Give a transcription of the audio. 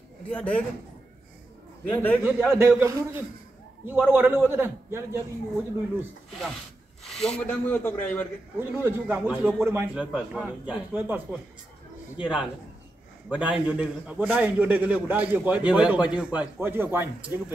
Dia dek. Dia dek. Dia dek biam lu jin. Ni war war le wek dan. Jal jal wo ji lui lus. Gam. Yɔŋ däŋ wek thok rɛɛc wɛ̈t ke. Wo ji lus acu gam, wo ci lo puɔt many. Loi passport, jai. Loi passport. Ci raan. Bä daai in jɔ dek le. Bä daai in jɔ dek le, ku daai je kɔc, kɔc cï kuany. Kɔc cï kuany. Je ke.